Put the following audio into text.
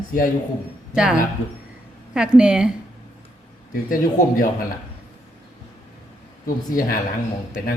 เสียอยู่คุ้ม จ้ะ รับอยู่ คักแน่ ถึงจะอยู่คุ้มเดียวกันล่ะ จุ่มสี่หาหลังหมองไปนั่ง